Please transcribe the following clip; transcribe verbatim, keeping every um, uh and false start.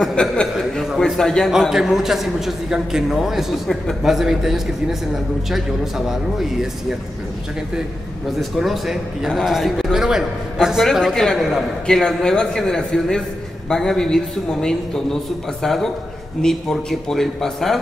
Ahí nos vamos. Pues allá andamos. Aunque muchas y muchos digan que no, esos más de veinte años que tienes en la lucha, yo los avalo y es cierto, pero mucha gente nos desconoce que ya no existimos. Ay, pero, Pero bueno, eso es para otro acuérdate que, la, programa. que las nuevas generaciones van a vivir su momento, no su pasado, ni porque por el pasado.